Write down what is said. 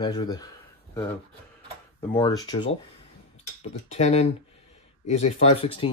Measure the mortise chisel, but the tenon is a 5/16.